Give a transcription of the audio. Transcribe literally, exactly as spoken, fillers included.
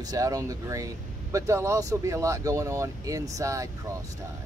Out on the green, but there'll also be a lot going on inside Crosstime.